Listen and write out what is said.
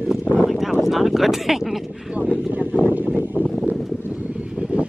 I'm like, that was not a good thing.